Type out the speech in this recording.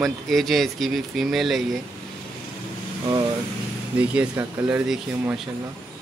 Month as है इसकी भी, फीमेल है ये। और देखिए इसका कलर देखिए माशाल्लाह।